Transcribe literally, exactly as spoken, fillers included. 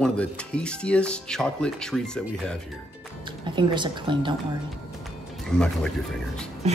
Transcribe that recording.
One of the tastiest chocolate treats that we have here. My fingers are clean, don't worry. I'm not gonna lick your fingers.